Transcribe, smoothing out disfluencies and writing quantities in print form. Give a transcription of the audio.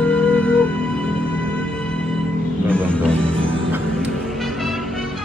Bum, bum, bum.